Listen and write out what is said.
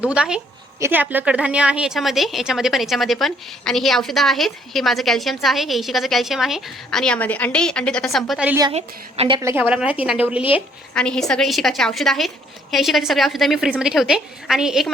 दूध आहे. इथे आपलं कडधान्य आहे याच्यामध्ये, याच्यामध्ये पण, याच्यामध्ये पण. आणि हे औषधं आहेत. हे माझं कॅल्शियमचं आहे, हे इशिकाचं कॅल्शियम आहे. आणि यामध्ये अंडे, अंडे आता संपत आलेली आहेत. अंडे आपल्याला घ्यावं लागणार आहे. तीन अंडे उरलेली आहेत. आणि हे सगळे इशिकाचे औषध आहेत. ह्या इशिकाचे सगळे औषधं मी फ्रीजमध्ये ठेवते आणि एक.